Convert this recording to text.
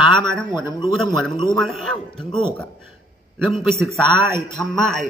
ามาทั้งหมดนะมึงรู้ทั้งหมดนะมึงรู้มาแล้วทั้งโลกอ่ะ แล้วมึงไปศึกษาไอ้ธรรมะไอ้